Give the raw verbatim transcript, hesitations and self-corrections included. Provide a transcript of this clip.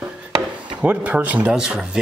What a person does for a video.